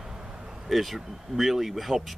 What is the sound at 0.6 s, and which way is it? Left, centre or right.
Speech, centre.